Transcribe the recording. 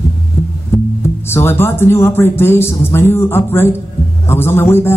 So I bought the new upright bass, and with my new upright, I was on my way back.